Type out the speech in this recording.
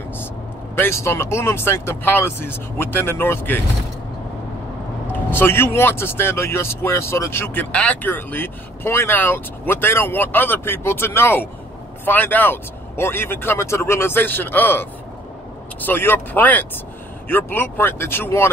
Based on the Unam Sanctam policies within the Northgate. So you want to stand on your square so that you can accurately point out what they don't want other people to know, find out, or even come into the realization of. So your print, your blueprint that you want